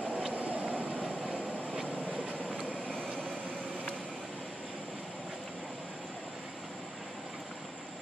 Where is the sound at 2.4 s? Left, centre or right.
Right.